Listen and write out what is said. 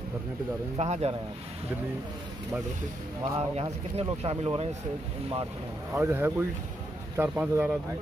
धरने पे जा रहे हैं। कहाँ जा रहे हैं आप? दिल्ली बॉर्डर पे। वहाँ यहाँ से कितने लोग शामिल हो रहे हैं इस मार्च में? आज है कोई 4-5 हज़ार आदमी।